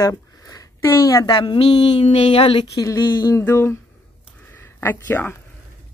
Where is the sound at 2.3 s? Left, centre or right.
Left.